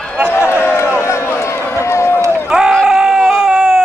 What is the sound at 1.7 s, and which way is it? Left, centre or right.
Run, left.